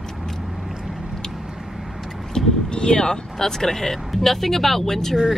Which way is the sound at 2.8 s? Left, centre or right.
Centre.